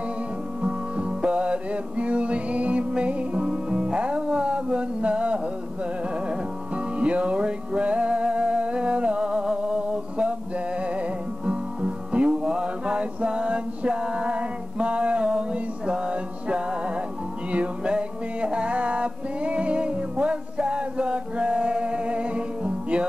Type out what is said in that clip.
But if you leave me and love another, you'll regret it all someday. You are my sunshine, my only sunshine. You make me happy when skies are gray. You